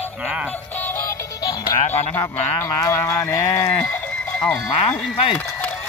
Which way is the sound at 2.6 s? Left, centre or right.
Left.